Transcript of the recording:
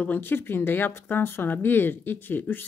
Grubun kirpiğini de yaptıktan sonra 1 2 3.